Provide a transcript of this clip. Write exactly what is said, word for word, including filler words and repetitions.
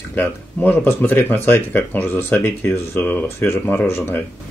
Стеклянный. Можно посмотреть на сайте, как можно засолить из свежемороженой.